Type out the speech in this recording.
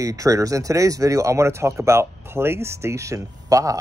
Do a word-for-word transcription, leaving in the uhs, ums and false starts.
Hey traders, in today's video, I want to talk about PlayStation five.